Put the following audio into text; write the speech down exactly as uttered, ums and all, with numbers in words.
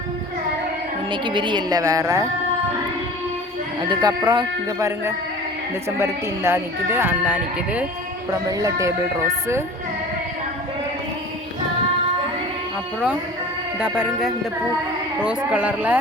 இன்னைக்கு விரியல்ல வேற. அதுக்கப்புறம் இங்கே பாருங்க, இந்த செம்பருத்தி இந்தா நிற்குது, அந்தா நிற்குது. அப்புறம் வெள்ளை டேபிள் ரோஸு. அப்புறம் இந்த பாருங்க, இந்த பூ ரோஸ் கலரில்.